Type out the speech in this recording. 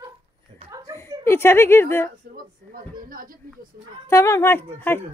İçeri girdi. Isırmaz ısırmaz. Belini acıtmayınca ısırmaz. Tamam, haydi haydi.